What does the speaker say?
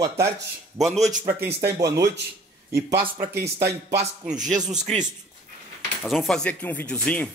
Boa tarde, boa noite para quem está em boa noite e paz para quem está em paz com Jesus Cristo. Nós vamos fazer aqui um videozinho.